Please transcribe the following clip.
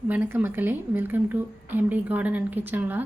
வணக்கம் மக்களே, welcome to MD garden and kitchen vlog.